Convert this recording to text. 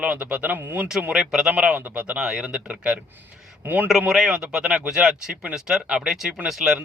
வந்து பார்த்தோன்னா 3 முறை பிரதமராக வந்து பார்த்தோன்னா இருந்துட்டு இருக்காரு. 3 முறை வந்து பார்த்தோன்னா குஜராத் சீஃப் மினிஸ்டர். அப்படியே சீஃப் மினிஸ்டர்ல இருந்து.